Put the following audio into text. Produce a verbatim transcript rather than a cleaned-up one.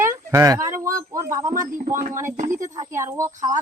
হ্যাঁ। এবারে ও ওর বাবা মা দি- মানে দিল্লিতে থাকে, আর ও খাওয়া।